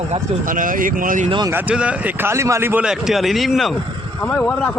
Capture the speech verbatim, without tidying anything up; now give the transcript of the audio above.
અને એક માણસ એમને અંગાત થયો તો એ ખાલી માલી બોલે એક્ટિવા લઈને એમને. અમે ઓર રાખો.